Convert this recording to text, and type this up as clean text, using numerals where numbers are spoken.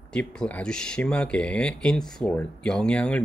deeply 아주 심하게 influence 영향을.